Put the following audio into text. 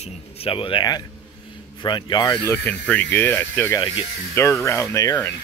And some of that. Front yard looking pretty good. I still got to get some dirt around there and